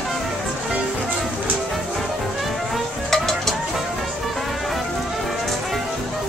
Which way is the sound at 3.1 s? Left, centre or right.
Centre.